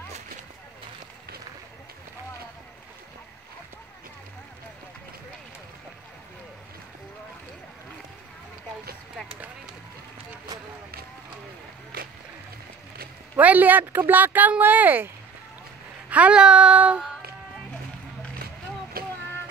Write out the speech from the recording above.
Weh, lihat ke belakang, weh. Halo.